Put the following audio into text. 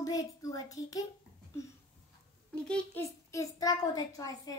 भेज दूंगा, ठीक है। देखिए इस तरह का होता है।